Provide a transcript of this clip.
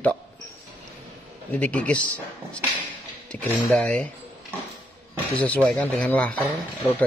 Tok. Ini dikikis, digerindai, disesuaikan dengan laher roda.